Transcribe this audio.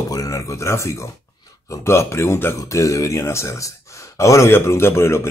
Por el narcotráfico? Son todas preguntas que ustedes deberían hacerse. Ahora voy a preguntar por el operativo.